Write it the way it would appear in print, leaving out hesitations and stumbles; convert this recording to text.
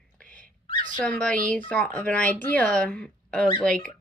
Somebody thought of an idea of like